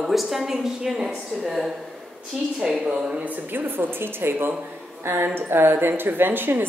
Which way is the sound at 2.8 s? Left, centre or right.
Centre.